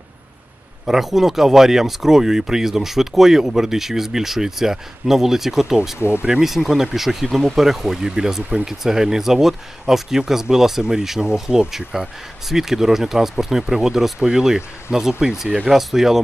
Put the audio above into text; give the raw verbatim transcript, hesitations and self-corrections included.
Рахунок аваріям з кров'ю і приїздом швидкої у Бердичеві збільшується. На вулиці Котовського, прямісінько на пішохідному переході біля зупинки «Цегельний завод» автівка збила семирічного хлопчика. Свідки дорожньо-транспортної пригоди розповіли, на зупинці якраз стояло